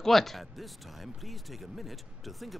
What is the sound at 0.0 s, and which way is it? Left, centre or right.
Speech, centre.